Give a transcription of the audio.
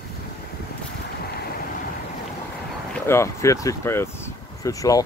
Ja, 40 PS. Für Schlauch.